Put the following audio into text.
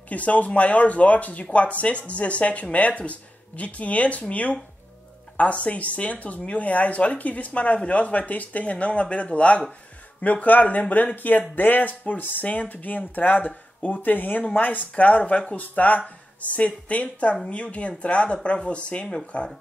Que são os maiores lotes de 417 metros, de 500 mil a 600 mil reais. Olha que vista maravilhosa vai ter esse terrenão na beira do lago. Meu caro, lembrando que é 10% de entrada. O terreno mais caro vai custar 70 mil de entrada para você, meu caro.